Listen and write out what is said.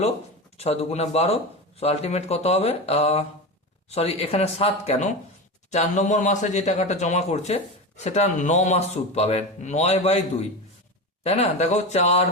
6 দুগুণে 12। So ultimate কত হবে? সরি, এখানে 7 কেন? 4 নম্বর মাসে যে টাকাটা জমা করছে সেটা 9 মাস সুদ পাবেন, 9/2, তাই না? দেখো 4।